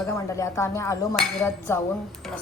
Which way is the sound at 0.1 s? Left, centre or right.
Centre.